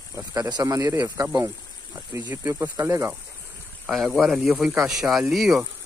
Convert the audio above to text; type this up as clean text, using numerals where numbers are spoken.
Vai ficar dessa maneira aí, vai ficar bom. Acredito eu que vai ficar legal. Aí agora ali eu vou encaixar ali, ó.